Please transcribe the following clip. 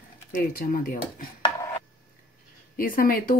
വേവിച്ചാൽ മതിയാവും. ഈ സമയത്ത്